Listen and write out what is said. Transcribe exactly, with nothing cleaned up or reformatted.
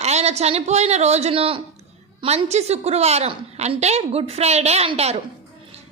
ఆయన చనిపోయిన రోజును మంచి శుక్రవారం అంటే గుడ్ ఫ్రైడే అంటారు.